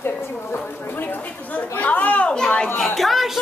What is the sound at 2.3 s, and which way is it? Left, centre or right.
Speech, centre.